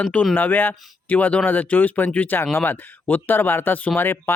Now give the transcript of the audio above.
परंतु नव्या किंवा 2024-25च्या हंगामात उत्तर भारतात सुमारे